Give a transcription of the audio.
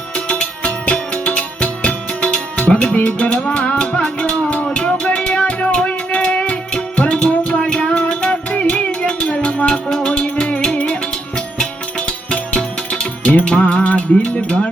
ભક્તિ કરવા ભાગ્યો જોગડિયા જોઈને, પ્રભુ મળ્યા નથી જંગલમાં કોઈને. એમાં દિલ.